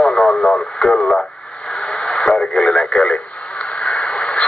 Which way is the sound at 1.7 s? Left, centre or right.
Centre.